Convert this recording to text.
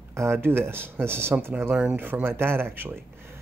Do this. This is something I learned from my dad, actually.